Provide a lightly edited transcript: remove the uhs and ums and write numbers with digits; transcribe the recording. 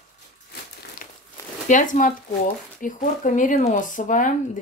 5 мотков, пехорка мериносовая,